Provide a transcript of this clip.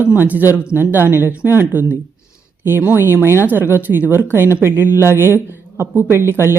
మంచి జరుగుతుందని ధాన్యలక్ష్మి అంటుంది. ఏమో ఏమైనా జరగచ్చు, ఇదివరకు అయిన పెళ్ళిళ్ళలాగే అప్పు పెళ్ళి.